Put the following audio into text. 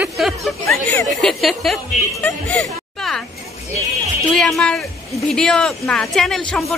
তুই আমার ভিডিও না চ্যানেল সম্পর্কে।